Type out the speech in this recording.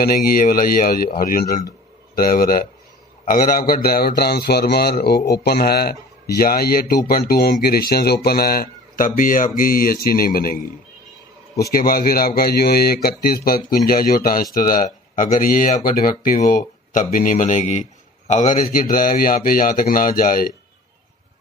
बनेगी, ये वाला ये हॉरिजॉन्टल ड्राइवर है। अगर आपका driver transformer open है या ये 2.2 ओम की रेजिस्टेंस ओपन है तब भी ये आपकी ESC नहीं बनेगी। उसके बाद फिर आपका जो ये 31 55 जो ट्रांजिस्टर है, अगर ये आपका डिफेक्टिव हो तब भी नहीं बनेगी। अगर इसकी ड्राइव यहाँ पे यहाँ तक ना जाए।